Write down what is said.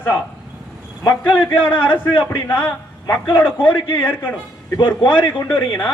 மக்களுக்கான அரசு அப்படின்னா மக்களோட கோரிக்கையை ஏற்கணும். இப்போ ஒரு குவாரி கொண்டு வரீங்கன்னா.